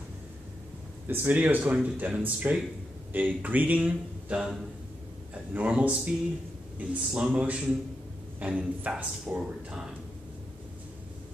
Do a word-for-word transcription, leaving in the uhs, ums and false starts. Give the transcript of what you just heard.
This video is going to demonstrate a greeting done at normal speed, in slow motion, and in fast forward time.